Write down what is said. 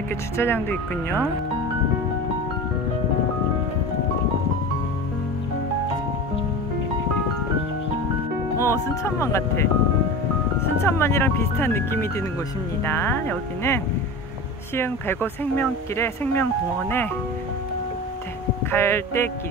이렇게 주차장도 있군요. 순천만 같아. 순천만이랑 비슷한 느낌이 드는 곳입니다. 여기는 시흥 배곧 생명길의 생명공원의 갈대길.